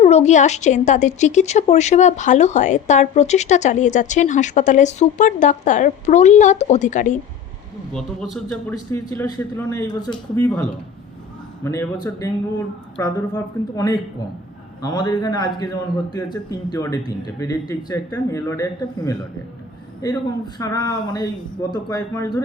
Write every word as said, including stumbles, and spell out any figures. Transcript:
রোগী আসছেন তাদের চিকিৎসা পরিষেবা ভালো হয় তার প্রচেষ্টা চালিয়ে যাচ্ছেন হাসপাতালের সুপার ডাক্তার প্রহ্লাদ অধিকারী। গত বছর যা পরিস্থিতি ছিল সে তুলনায় এই বছর খুবই ভালো। মানে এবছর ডেঙ্গুর প্রাদুর্ভাব কিন্তু অনেক কম। আমাদের এখানে আজকে যেমন ভর্তি হচ্ছে তিনটে ওয়ার্ডে তিনটে, পেডিয়াট্রিক্সে একটা, মেল ওয়ার্ডে একটা, ফিমেল ওয়ার্ডে একটা, এইরকম সারা মানে এই গত কয়েক মাস ধরে।